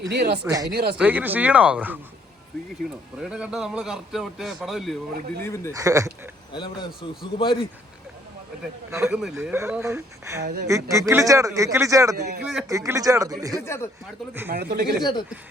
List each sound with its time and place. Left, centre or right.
0.1 s speech: right
0.4 s speech: centre
0.7 s speech: right
0.9 s a man's voice: centre
3.2 s a man's voice: centre
5.7 s speech: centre
6.5 s a man's voice: centre
8.9 s speech: centre
10.4 s speech: right
10.7 s speech: centre
12.1 s speech: right
12.4 s speech: centre
13.6 s a man's voice: centre
14.5 s speech: right